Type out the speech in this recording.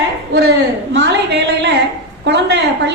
ஒரு மாலை வேளையில குழந்தை பள்ளி.